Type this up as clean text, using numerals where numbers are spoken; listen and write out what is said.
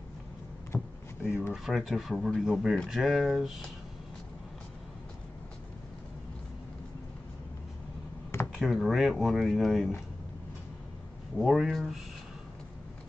A refractor for Rudy Gobert, Jazz. Kevin Durant, 199 Warriors.